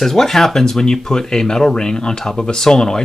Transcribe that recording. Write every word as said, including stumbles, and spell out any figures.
Says what happens when you put a metal ring on top of a solenoid?